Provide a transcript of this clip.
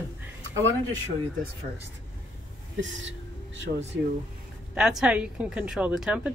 I wanted to show you this first. This shows you. That's how you can control the temperature.